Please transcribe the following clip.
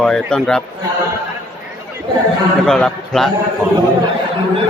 อยต้อนรับ แล้วก็รับพระของ